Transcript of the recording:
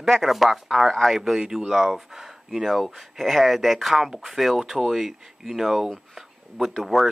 The back of the box, I really do love. You know, it has that comic book feel to it, you know, with the words.